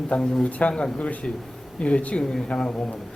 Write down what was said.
당중수 태양광 그것이 이래 찍은 현황을 보면.